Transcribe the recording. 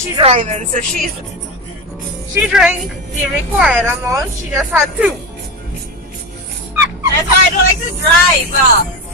She driving, so she drank the required amount. She just had two. That's why I don't like to drive.